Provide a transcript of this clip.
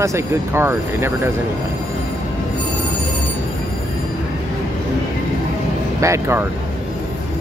I say good card, it never does anything. Bad card.